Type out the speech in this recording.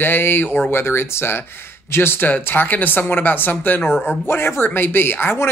Day, or whether it's just talking to someone about something, or whatever it may be. I want